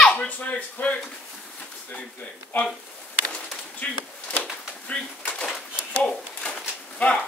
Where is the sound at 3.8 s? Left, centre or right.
Left.